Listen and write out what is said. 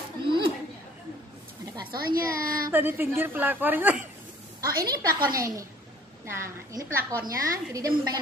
Ada baksonya. Tadi pinggir pelakornya. Oh, ini pelakornya ini. Nah, ini pelakornya. Jadi dia pengen.